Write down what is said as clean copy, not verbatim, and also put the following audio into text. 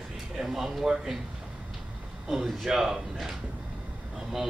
And I'm working on a job now. I'm on.